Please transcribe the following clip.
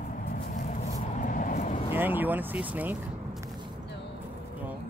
Yang, you want to see snake? No. No.